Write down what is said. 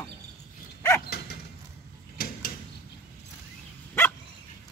(no speech)